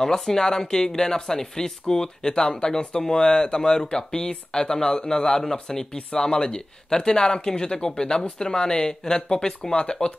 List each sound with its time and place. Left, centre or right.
0.0 s speech: centre